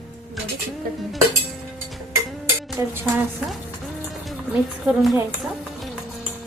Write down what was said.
वडी चिकटत नाही. तर छान असं मिक्स करून घ्यायचं.